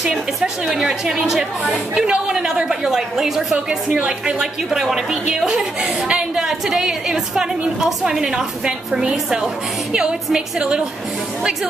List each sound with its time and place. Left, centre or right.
0.1 s a woman's voice: centre
3.5 s a woman's voice: right
6.4 s a woman's voice: centre